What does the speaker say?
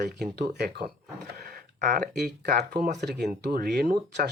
কিন্তু এখন। আর এই কার্পো মাছের কিন্তু রেণু চাষ।